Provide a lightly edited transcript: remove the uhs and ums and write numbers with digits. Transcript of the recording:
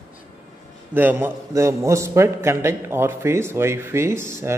The MOSFET conduct R phase, Y phase.